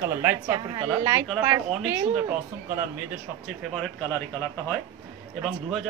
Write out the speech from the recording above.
Colour, light purple colour, এই কালারটা অনেক সুন্দর একটা অসম কালার, মেয়েদের সবচেয়ে ফেভারিট কালার এই কালারটা হয়। এবং 2000।